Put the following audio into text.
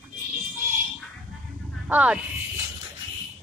8।